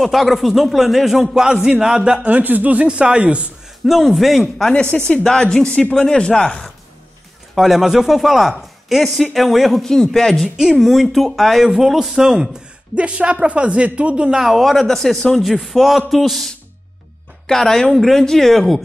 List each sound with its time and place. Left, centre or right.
0.0 s a man's voice: centre
2.2 s a woman's voice: right
3.8 s speech: centre
4.9 s speech: centre
5.7 s speech: left
7.5 s speech: centre
9.8 s speech: centre
10.6 s a man's voice: centre
12.9 s a woman's voice: right
14.4 s speech: centre
15.0 s speech: centre
15.3 s speech: centre